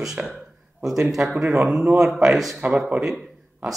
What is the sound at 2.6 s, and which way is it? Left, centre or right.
Speech, right.